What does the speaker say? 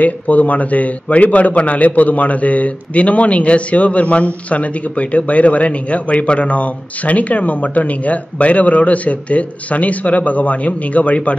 போதுமானது. வழிபாடு பண்ணாலே போதுமானது. தினமும் நீங்க சிவபெருமான் சன்னதிக்கு போயிட்டு பைரவரை நீங்க வழிபடணும். சனிக்கிழமை மட்டும் நீங்க பைரவரோட சேர்த்து சனீஸ்வர பகவானையும் நீங்க வழிபாடு.